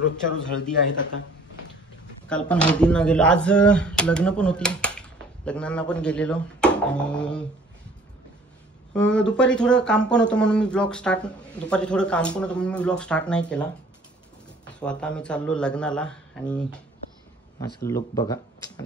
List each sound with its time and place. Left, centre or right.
2.2 s speech: centre
8.9 s speech: centre
14.8 s speech: centre
17.8 s speech: centre